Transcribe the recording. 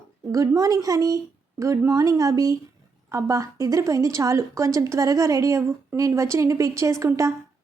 Good morning honey. Good morning Abhi. అబ్బా, నిద్రపోయింది చాలు, కొంచెం త్వరగా రెడీ అవ్వు, నేను వచ్చి నిన్ను పిక్ చేసుకుంటా.